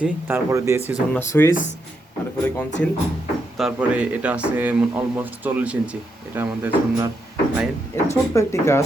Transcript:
তারপরে দিয়েছি ঝর্ণা সুইচ, তারপরে কনসিল, তারপরে এটা আছে অলমোস্ট 40 ইঞ্চি। এটা আমাদের ঝর্ণার লাইন। এর ছোট্ট একটি কাজ।